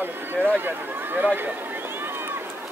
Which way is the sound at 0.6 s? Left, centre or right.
Right.